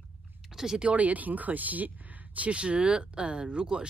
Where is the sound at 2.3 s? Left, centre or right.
Right.